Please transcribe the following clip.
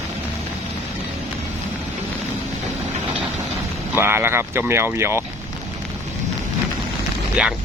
มาแล้วครับเจ้าแมวเหมียว ยาง